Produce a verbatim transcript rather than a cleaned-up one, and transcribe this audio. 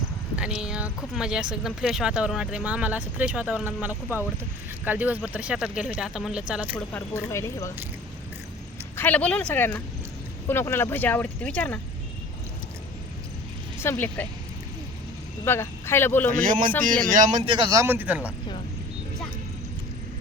आणि अं, खूप मजा, असं एकदम फ्रेश वातावरण वाटतंय. मग आम्हाला असं फ्रेश वातावरणात मला खूप आवडतं. काल दिवसभर तर शेतात गेले होते, आता म्हणलं चला थोडंफार बोर व्हायला. हे बघा, खायला बोलव ना सगळ्यांना. कोणा कोणाला भजी आवडते ते विचार ना. संपले काय? बघा, खायला बोलव म्हणलं की ये म्हणते संपले. या म्हणते का जा म्हणते त्यांना. हे बघा.